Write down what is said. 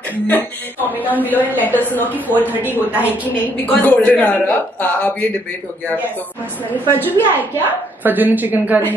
Comment down below and let us know कि 4:30 होता है कि नहीं, because golden hour. अब ये डिबेट हो गया अब तो। मस्त लगे। फजू भी आया क्या? फजू ने चिकन करी।